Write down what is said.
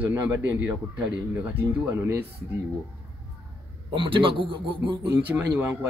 Zonna mbadde ndiira ku ttale, nga kati ndi wano nesiriiwo. Omutima Nkimanyi.